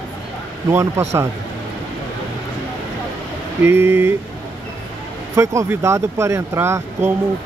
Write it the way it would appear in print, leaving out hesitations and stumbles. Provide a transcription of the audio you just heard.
no ano passado. E foi convidado para entrar como